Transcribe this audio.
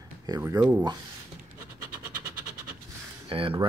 Here we go. And right